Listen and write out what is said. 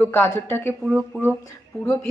গাজরটাকে পুরো পুরো পুরো।